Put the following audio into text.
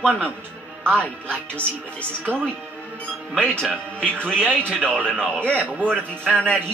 One moment. I'd like to see where this is going. Mater, he created Allinol. Yeah, but what if he found out he